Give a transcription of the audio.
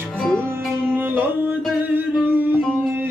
Aşkınla derin.